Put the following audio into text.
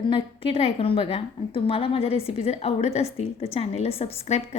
नक्की ट्राय करून बघा आणि तुम्हाला माझ्या रेसिपी जर आवडत असतील तर चॅनेलला सबस्क्राईब करा.